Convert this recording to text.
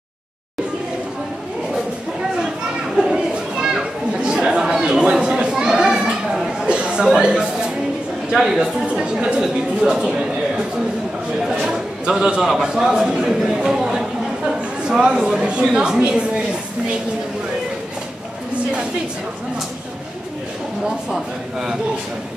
它起来的话是有问题的。三号家里的猪重，今天这个比猪要重。走走走，老板。 Longest snake in the world，世界上最长的嘛。魔法。嗯。